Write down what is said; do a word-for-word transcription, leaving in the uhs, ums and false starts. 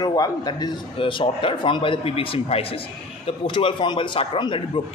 Wall that is uh, shorter, formed by the pubic symphysis. The posterior wall formed by the sacrum, that is.